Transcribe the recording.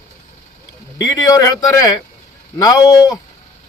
DD ಅವರು ಹೇಳ್ತಾರೆ, ನಾವು.